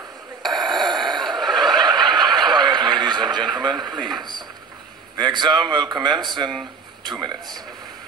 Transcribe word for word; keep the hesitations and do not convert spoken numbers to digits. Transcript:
Quiet, ladies and gentlemen, please. The exam will commence in two minutes.